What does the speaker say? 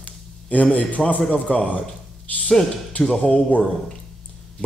am a prophet of God, sent to the whole world.